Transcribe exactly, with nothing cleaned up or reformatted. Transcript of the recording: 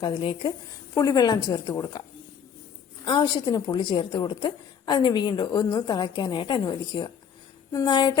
അതിലേക്ക് പുളിവെള്ളം ചേർത്ത് കൊടുക്കാം. ആവശ്യത്തിന് പുളി ചേർത്ത് കൊടുത്ത് അതിനെ വീണ്ടും ഒന്ന് തിളയ്ക്കാനായിട്ട് അനുവദിക്കുക. നന്നായിട്ട്.